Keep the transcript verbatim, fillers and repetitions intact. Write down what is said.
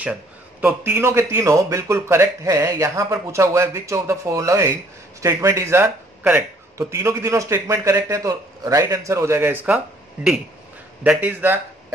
तो तीनों के तीनों बिल्कुल करेक्ट है। यहां पर पूछा हुआ है which of the following statement is are correct, तो तीनों की तीनों स्टेटमेंट करेक्ट है, तो राइट आंसर हो जाएगा इसका D, that is the.